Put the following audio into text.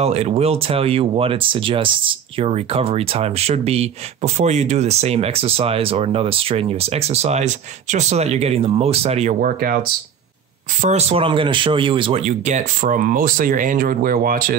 It will tell you what it suggests your recovery time should be before you do the same exercise or another strenuous exercise, just so that you're getting the most out of your workouts. First, what I'm going to show you is what you get from most of your Android Wear watches.